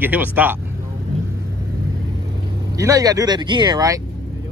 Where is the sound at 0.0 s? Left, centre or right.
Centre.